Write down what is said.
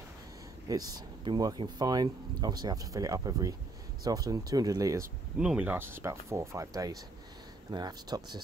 It's been working fine. Obviously I have to fill it up every so often. 200 litres normally lasts us about 4 or 5 days, and then I have to top the system.